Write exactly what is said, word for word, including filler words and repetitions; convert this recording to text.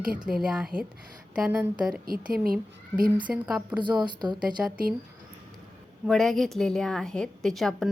घेतलेल्या आहेत. त्यानंतर इथे मी भीमसेन कापूर जो असतो त्याच्या तीन वड्या घेतलेल्या आहेत, त्याच्या आपण.